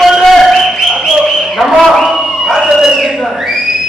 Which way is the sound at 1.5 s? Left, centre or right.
Centre.